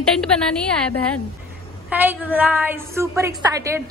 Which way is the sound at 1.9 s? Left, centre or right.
Centre.